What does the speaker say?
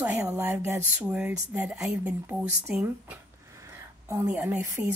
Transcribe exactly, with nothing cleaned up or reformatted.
I have a lot of God's words that I've been posting only on my Facebook.